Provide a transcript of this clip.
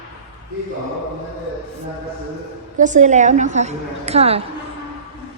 ที่จอดรถตรงนั้นเนี่ยน่าจะซื้อ ก็ซื้อแล้วนะคะ ค่ะ